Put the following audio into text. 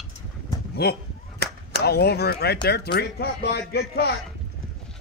Whoa. All over it right there, 3. Good cut, bud. Good cut.